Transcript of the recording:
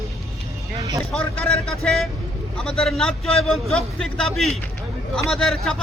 সরকারের কাছে আমাদের ন্যায্য এবং যৌক্তিক দাবি, আমাদের চাপা।